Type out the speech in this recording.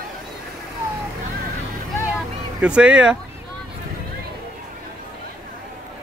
Good to see ya.